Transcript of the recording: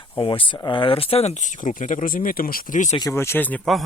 Ось. Росте вона досить крупно, я так розумію, тому що подивіться, які величезні пагони.